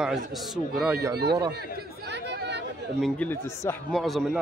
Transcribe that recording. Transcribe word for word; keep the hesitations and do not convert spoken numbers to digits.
السوق راجع لورا من قلة السحب، معظم الناس.